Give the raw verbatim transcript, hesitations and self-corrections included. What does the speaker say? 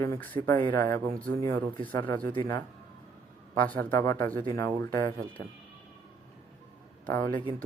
প্রেমিক সিপাহীরা এবং জুনিয়র অফিসাররা যদি না পাশার দাবাটা যদি না উল্টায় ফেলতেন, তাহলে কিন্তু।